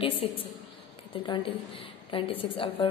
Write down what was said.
26 कहते हैं 26 अल्फा।